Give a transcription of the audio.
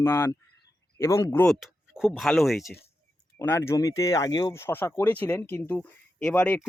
পরিমাণ এবং গ্রোথ খুব ভালো হয়েছে। ওনার জমিতে আগেও শশা করেছিলেন, কিন্তু এবারে একটু।